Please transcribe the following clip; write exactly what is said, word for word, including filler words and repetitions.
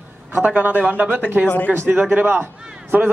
カタカナでワンラブって検索していただければ、それぞれ。